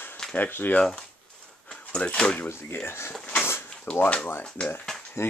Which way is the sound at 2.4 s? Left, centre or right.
Left.